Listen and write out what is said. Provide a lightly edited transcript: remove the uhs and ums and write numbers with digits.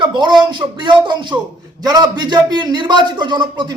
বড় অংশ, বৃহৎ অংশ যারা বিজেপির নির্বাচিত জনপ্রতিনিধি।